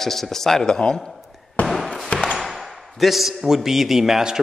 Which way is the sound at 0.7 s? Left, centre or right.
Left.